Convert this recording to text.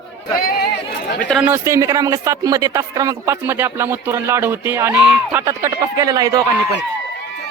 मित्रांनो, सेमी क्रमांक 7 मध्ये तास क्रमांक 5 मध्ये आपला मथुरन लाडू होते आणि थाटात कटपास गेलेला आहे दोघांनी पण.